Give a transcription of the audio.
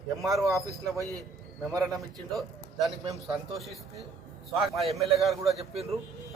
MRO ఆఫీస్లో పోయి memorandum ఇచ్చిండో దానికి మేము సంతోషిస్తూ మా ఎమ్మెల్యే గారు కూడా చెప్పిండ్రు.